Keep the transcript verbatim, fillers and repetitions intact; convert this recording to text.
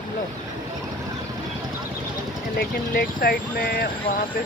लोग, लेकिन lake side में वहाँ पे।